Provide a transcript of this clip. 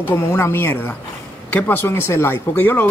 Como una mierda. ¿Qué pasó en ese live? Porque yo lo